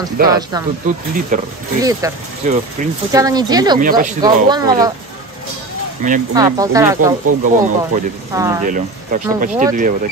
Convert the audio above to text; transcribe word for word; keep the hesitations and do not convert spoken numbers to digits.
В каждом. Да, тут, тут литр. То есть Литр. Все, в принципе, У тебя на неделю у меня почти два уходит. галлон мало... У меня, у меня, у А, полтора гал- меня пол, пол галлона пол уходит в А. неделю. Так что почти Ну вот. две вот.